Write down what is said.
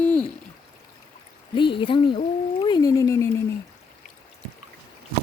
ลี้อยู่ทางนี้ โอ้ย นี่ นี่